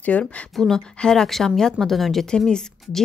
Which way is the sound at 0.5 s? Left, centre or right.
Centre.